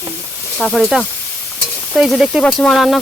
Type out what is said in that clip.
তারপর এটা তো এই যে দেখতে পাচ্ছ মা রান্না।